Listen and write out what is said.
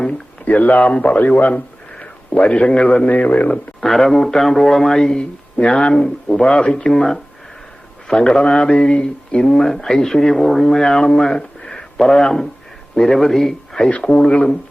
എല്ലാം പറയുവാൻ വർഷങ്ങൾ തന്നെ വേണം. അരനൂറ്റാണ്ടോളമായി ഞാൻ ഉപാസിക്കുന്ന സംഘടനാദേവി ഇന്ന് ഐശ്വര്യപൂർണയാണെന്ന് പറയാം. നിരവധി ഹൈസ്കൂളുകളും